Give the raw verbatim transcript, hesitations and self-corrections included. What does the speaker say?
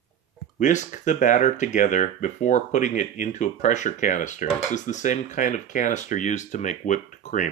Whisk the batter together before putting it into a pressure canister. This is the same kind of canister used to make whipped cream.